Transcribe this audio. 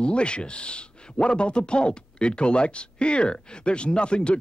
Delicious. What about the pulp? It collects here. There's nothing to